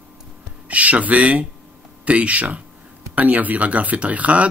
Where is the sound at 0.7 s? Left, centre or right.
Right.